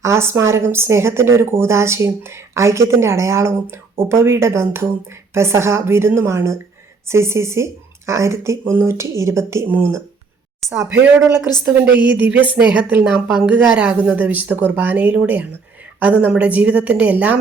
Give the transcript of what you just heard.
ആ സ്മാരകം സ്നേഹത്തിന്റെ ഒരു കൂദാശയും ഐക്യത്തിന്റെ അടയാളവും ഉപവിയുടെ ബന്ധവും പെസഹ വിരുന്നുമാണ്. CCC 1323. സഭയോടുള്ള ക്രിസ്തുവിന്റെ ഈ ദിവ്യസ്നേഹത്തിൽ നാം പങ്കുകാരാകുന്നത് വിശുദ്ധ കുർബാനയിലൂടെയാണ്. അത് നമ്മുടെ ജീവിതത്തിന്റെ എല്ലാ